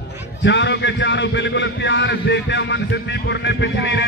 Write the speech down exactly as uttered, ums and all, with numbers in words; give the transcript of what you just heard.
चारों के चारों बिल्कुल तैयार। देखते अमन सिद्धिपुर ने पिछली।